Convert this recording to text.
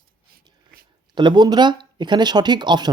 তাহলে বন্ধুরা, এখানে সঠিক অপশন।